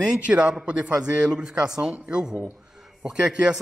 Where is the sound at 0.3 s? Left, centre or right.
Centre.